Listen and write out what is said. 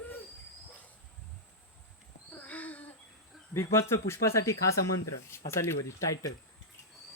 Big बॉसचं पुष्पासाठी खास आमंत्रण असा लिहिली टायटल.